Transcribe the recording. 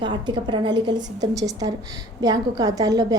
ఆర్థిక ప్రణాళికలు సిద్ధం చేస్తారు. బ్యాంకు ఖాతాల్లో.